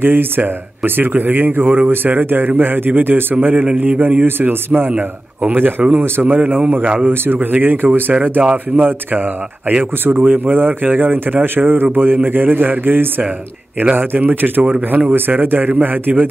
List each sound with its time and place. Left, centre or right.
0.0 s speech: right
4.9 s a man's voice: right
5.6 s speech: right
6.2 s speech: right
8.1 s a man's voice: right